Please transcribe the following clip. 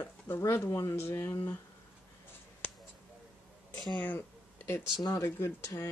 The red ones in. It's not a good tank.